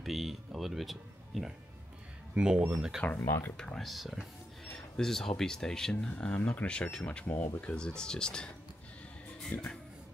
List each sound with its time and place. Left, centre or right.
0.0 s speech: centre
2.3 s speech: centre
3.2 s speech: left
3.5 s speech: centre
7.1 s speech: left
7.6 s speech: centre
9.5 s speech: left